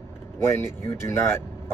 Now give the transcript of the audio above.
When you do not